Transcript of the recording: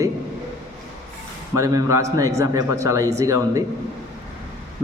మరి మేము రాసిన ఎగ్జామ్ పేపర్ చాలా ఈజీగా ఉంది.